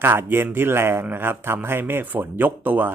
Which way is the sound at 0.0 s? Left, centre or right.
Right.